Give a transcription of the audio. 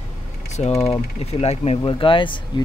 So if you like my work guys, you